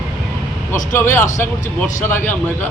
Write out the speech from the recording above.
কষ্ট হবে, আশা করছি বর্ষার আগে আমরা এটা।